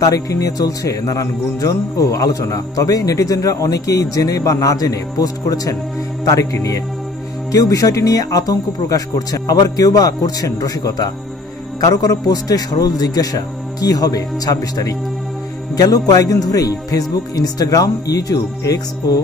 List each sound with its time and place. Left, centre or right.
0.0 s music: left